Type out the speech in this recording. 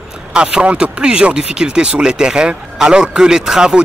Affronte plusieurs difficultés sur le terrain alors que les travaux.